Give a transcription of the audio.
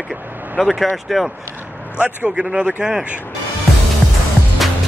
Another cache down. Let's go get another cache.